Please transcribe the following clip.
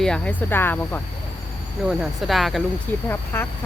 ให้โซดามาก่อน นู่นค่ะโซดากับลุงคิดนะคะพักค่ะ